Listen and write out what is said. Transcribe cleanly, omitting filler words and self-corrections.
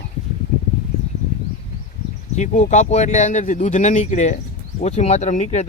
ચીકુ કાપો એટલે અંદરથી દૂધ ન નીકળે, ઓછી માત્રામાં નીકળે.